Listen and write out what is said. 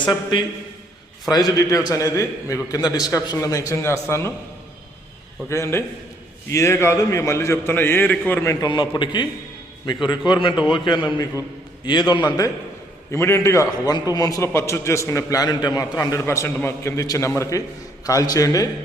SFT price details అనేది మీకు కింద డిస్క్రిప్షన్లో మెన్షన్ చేస్తాను. ఓకే అండి. ఇదే కాదు, మీరు మళ్ళీ చెప్తున్నా, ఏ రిక్వైర్మెంట్ ఉన్నప్పటికీ మీకు రిక్వైర్మెంట్ ఓకే అని మీకు ఏది ఉందంటే ఇమీడియట్గా 1-2 మంత్స్లో పర్చేస్ చేసుకునే ప్లాన్ ఉంటే మాత్రం 100% మాకు కింద ఇచ్చే నెంబర్కి కాల్ చేయండి.